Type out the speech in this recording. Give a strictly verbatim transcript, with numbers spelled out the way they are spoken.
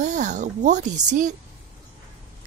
Well, what is it?